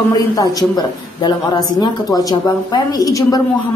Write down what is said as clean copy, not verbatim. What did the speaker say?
Pemerintah Jember. Dalam orasinya, Ketua Cabang PMII Jember Muhammad